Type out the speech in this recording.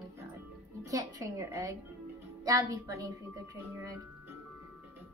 My God. You can't train your egg. That'd be funny if you could train your egg.